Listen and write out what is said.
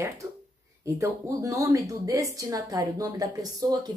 Certo? Então, o nome do destinatário, o nome da pessoa que